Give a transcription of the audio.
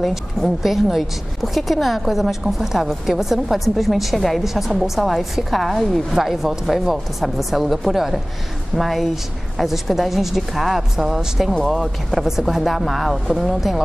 Um pernoite. Por que que não é a coisa mais confortável? Porque você não pode simplesmente chegar e deixar sua bolsa lá e ficar e vai e volta, vai e volta, sabe? Você aluga por hora. Mas as hospedagens de cápsula, elas têm locker para você guardar a mala. Quando não tem